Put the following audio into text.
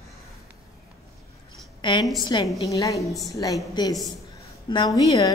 And slanting lines like this. Now here.